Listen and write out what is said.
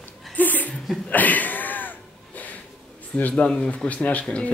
С нежданными вкусняшками.